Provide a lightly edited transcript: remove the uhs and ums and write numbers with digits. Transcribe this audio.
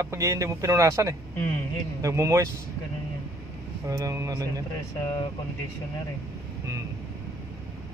Pag hindi mo pinunasan eh. Yun. Nagmumoist. Ganun yan. Anong ano niya? Siyempre sa conditioner eh.